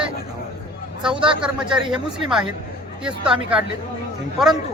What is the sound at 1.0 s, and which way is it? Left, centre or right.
Speech, centre.